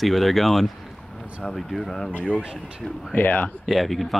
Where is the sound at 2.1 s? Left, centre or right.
Left.